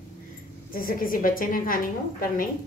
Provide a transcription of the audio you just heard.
जैसे किसी बच्चे ने खानी हो, पर नहीं।